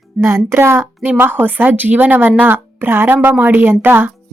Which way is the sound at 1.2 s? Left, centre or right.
Right.